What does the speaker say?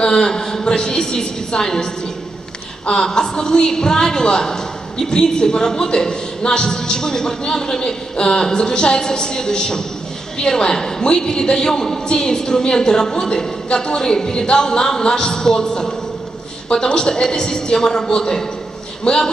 Профессий и специальностей. Основные правила и принципы работы наши с ключевыми партнерами заключаются в следующем. Первое. Мы передаем те инструменты работы, которые передал нам наш спонсор, потому что эта система работает. Мы